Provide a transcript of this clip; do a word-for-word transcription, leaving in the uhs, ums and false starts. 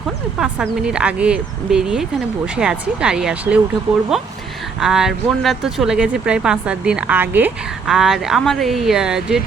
ওই পাঁচ সাত মিনিট আগে বেরিয়ে এখানে বসে আছি, গাড়ি আসলে উঠে পড়বো। আর বোনরা তো চলে গেছে প্রায় পাঁচ সাত দিন আগে। আর আমার এই যে।